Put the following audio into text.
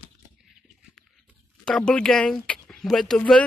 Trouble Gang, bude to velmi.